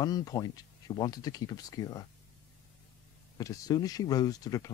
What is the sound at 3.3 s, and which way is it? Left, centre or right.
Speech, centre.